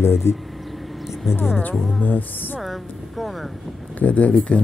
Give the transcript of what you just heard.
بلادي مدينة ونماس. كذلك.